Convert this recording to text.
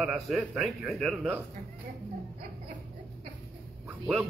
I said thank you. Ain't that enough? Well,